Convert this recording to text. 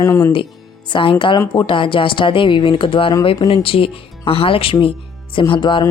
ఉంది. సాయంకాలం పూట జ్యేష్ఠాదేవి వెనుక ద్వారం వైపు నుంచి, మహాలక్ష్మి సింహద్వారం.